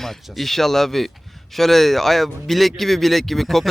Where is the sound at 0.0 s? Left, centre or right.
Centre.